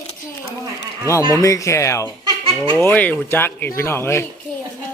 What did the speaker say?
เอามาให้อ้าย น้องบ่มีแข้ว โอ้ย ฮู้จักอีกพี่น้องเอ้ย